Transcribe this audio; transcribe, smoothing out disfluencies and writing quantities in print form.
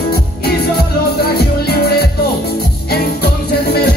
Y solo traje un libreto, entonces me